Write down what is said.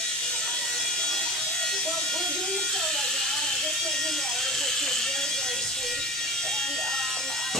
Well, we're doing a show right now, and I just read your letter, which was very, very sweet. And I